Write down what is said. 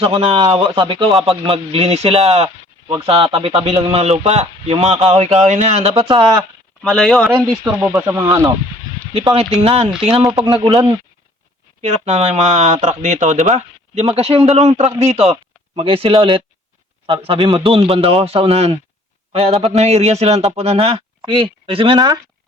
Ako na sabi ko kapag maglinis sila, wag sa tabi-tabi lang yung mga lupa. Yung mga kahoy-kahoy na yan, dapat sa malayo. Rin disturbo ba sa mga ano? Di pangit tingnan. Tingnan mo pag nagulan, hirap na may mga truck dito, di ba? Di magkasya yung dalawang truck dito. Mag sila ulit. Sabi mo, dun banda ko sa unahan. Kaya dapat may area silang tapunan ha. Sige, ayusin mo na ha.